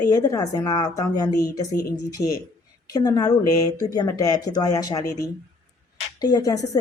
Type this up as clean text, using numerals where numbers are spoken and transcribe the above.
သရဲတဒါဇင်လောက် သောင်းကျန်းသည့် တစ္ဆေအိမ်ကြီးဖြင့် ခင်သနာတို့လည်း သွေးပျက်မတတ် ဖြစ်သွားရရှာလေသည်။ တရားခံစစ်စစ်။